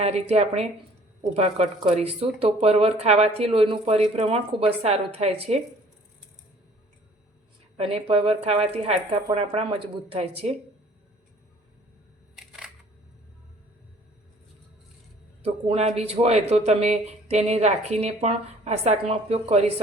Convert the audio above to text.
આ રીતે આપણે ઊભા કટ કરીશું. તો પરવર ખાવાથી લોહીનું પરિભ્રમણ ખૂબ જ સારું થાય છે અને પરવર ખાવાથી હાડકાં પણ આપણા મજબૂત થાય છે. તો કૂણા બીજ હોય તો તમે તેને રાખીને પણ આ શાકમાં ઉપયોગ કરી શકો.